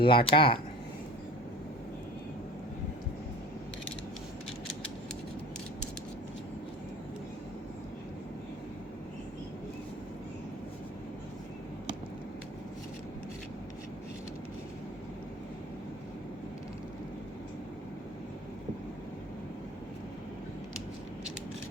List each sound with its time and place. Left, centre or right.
0.0 s speech: left